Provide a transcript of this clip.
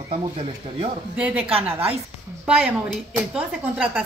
Estamos del exterior. Desde Canadá. Vaya, Mauricio, entonces contrata.